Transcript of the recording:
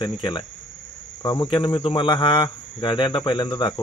त्यांनी केला आहे. प्रामुख्याने मी तुम्हाला हा गाडी अड्डा पहिल्यांदा दाखवतो.